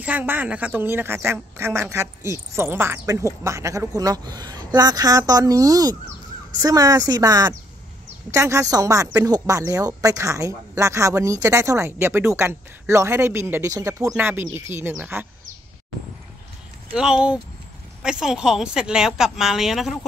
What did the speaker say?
ข้างบ้านนะคะ ตรงนี้นะคะจ้างข้างบ้านคัดอีก 2 บาทเป็น 6 บาทนะคะ ทุกคนเนาะ ราคาตอนนี้ ซื้อมา 4 บาท จ้างคัด 2 บาทเป็น 6 บาทแล้วไปขายราคาวันนี้จะได้เท่าไหร่เดี๋ยวไปดูกันรอให้ได้บินเดี๋ยวดิฉันจะพูดหน้าบินอีกทีหนึ่งนะคะ เรา ไปส่งของเสร็จแล้วกลับมาแล้วนะคะทุกคน